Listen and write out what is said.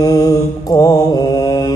القوم.